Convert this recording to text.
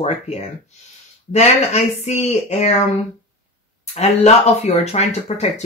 Scorpion. Then I see a lot of you are trying to protect